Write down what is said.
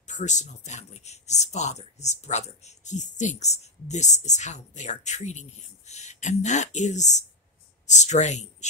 Personal family, his father, his brother. He thinks this is how they are treating him. And that is strange.